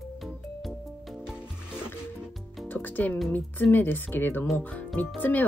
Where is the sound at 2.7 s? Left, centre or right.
Left.